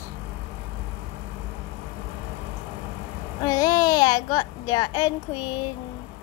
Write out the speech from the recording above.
Hey, I got their end queen.